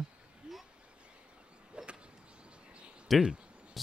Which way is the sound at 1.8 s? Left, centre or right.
Right.